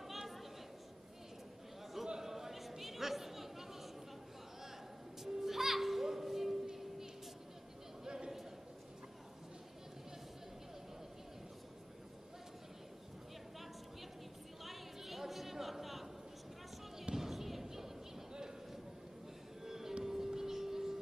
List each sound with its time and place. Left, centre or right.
0.1 s a sound: centre
2.2 s chatter: centre
5.2 s music: centre
8.0 s a sound: right
14.6 s chatter: centre
17.1 s music: centre
19.6 s music: centre